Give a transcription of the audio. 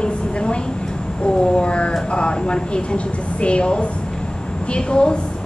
Seasonally, or you want to pay attention to sales, vehicles.